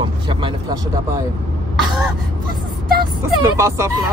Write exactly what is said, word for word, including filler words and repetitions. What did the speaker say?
Ich habe meine Flasche dabei. Was ist das denn? Das ist eine Wasserflasche.